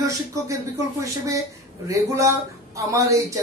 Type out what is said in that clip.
শিক্ষকের বিকল্প হিসেবে রেগুলার আমার এই।